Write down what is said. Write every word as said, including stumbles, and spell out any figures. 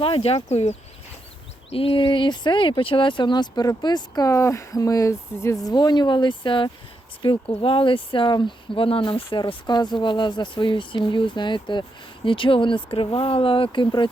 Дякую. І, і все, і почалася у нас переписка, ми зідзвонювалися, спілкувалися, вона нам все розказувала за свою сім'ю, знаєте, нічого не скривала, ким працює.